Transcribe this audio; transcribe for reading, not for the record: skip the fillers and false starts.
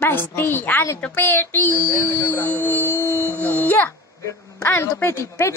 मस्ती आने तो पेटी, आने तो पेटी पेटी।